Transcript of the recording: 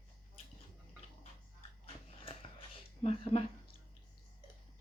มาค่ะมา